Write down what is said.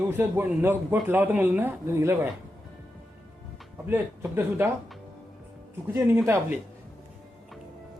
न बोट लावतो म्हणलं ना, तर निघलं काय आपले शब्दसुद्धा चुकीचे निघतात आपले.